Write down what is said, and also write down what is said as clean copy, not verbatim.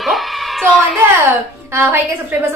இருக்கும். ஸோ வந்து 5K subscribers.